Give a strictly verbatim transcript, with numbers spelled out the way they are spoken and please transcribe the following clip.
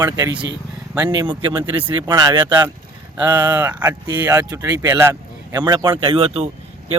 પણ કરી છે. માનનીય મુખ્યમંત્રી શ્રી પણ આવ્યા હતા અ, આજથી આ ચૂંટણી પહેલાં, એમણે પણ કહ્યું હતું કે.